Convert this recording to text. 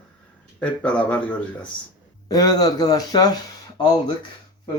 Hep beraber göreceğiz. Evet arkadaşlar, aldık.